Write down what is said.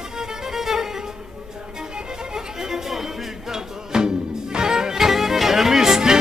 Εμείς.